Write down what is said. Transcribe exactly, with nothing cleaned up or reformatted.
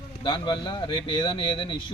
దానివల్ల రేపు ఏదైనా ఏదైనా ఇష్యూ.